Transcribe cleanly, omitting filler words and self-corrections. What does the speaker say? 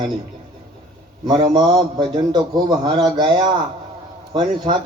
મારા માં ભજન તો ખૂબ હારા ગાયા, પણ સાથે.